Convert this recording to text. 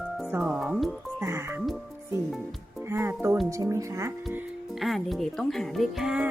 2 3 4 5 ต้นใช่ไหมคะ เด็กๆต้องหาเลข